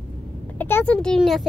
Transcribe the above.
It doesn't do nothing.